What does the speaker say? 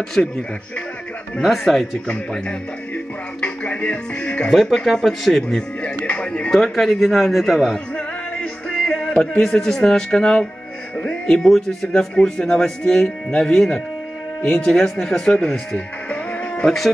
Подшипников на сайте компании. ВПК «Подшипник». Только оригинальный товар. Подписывайтесь на наш канал и будете всегда в курсе новостей, новинок и интересных особенностей.